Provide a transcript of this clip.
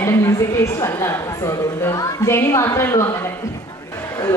എന്റെ മ്യൂസിക് ടേസ്റ്റും അല്ല. സോ അതുകൊണ്ട് ജെനി മാത്രമേ ഉള്ളൂ അങ്ങനെ.